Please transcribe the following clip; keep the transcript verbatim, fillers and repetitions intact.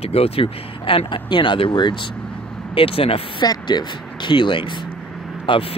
To go through. And in other words, it's an effective key length of